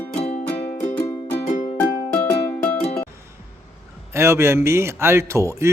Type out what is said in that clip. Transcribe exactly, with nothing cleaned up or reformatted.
에어비앤비 알토.